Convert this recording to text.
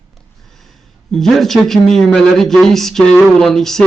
Yer çekimi ivmeleri Gx, Ky olan X'e.